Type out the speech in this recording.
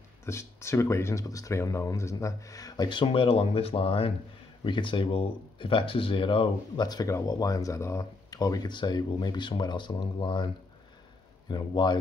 There's two equations, but there's three unknowns, isn't there? Like somewhere along this line, we could say, well, if x is 0, let's figure out what y and z are. Or we could say, well, maybe somewhere else along the line, you know, y